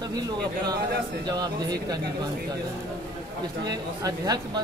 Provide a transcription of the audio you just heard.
सभी लोग अपना जवाबदेही का निर्वहन कर रहे हैं। इसलिए अध्यक्ष।